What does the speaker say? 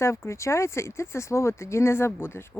Все включається, і ти це слово тоді не забудеш.